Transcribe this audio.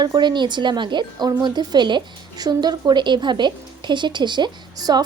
করে নিয়েছিলাম আগে, ওর মধ্যে ফেলে সুন্দর করে এভাবে ঠেসে ঠেসে সফট।